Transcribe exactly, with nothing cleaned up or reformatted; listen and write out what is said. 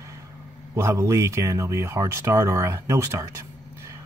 We'll have a leak and it'll be a hard start or a no start.